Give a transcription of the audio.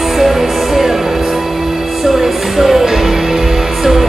Sore syllables, sore soul, sore.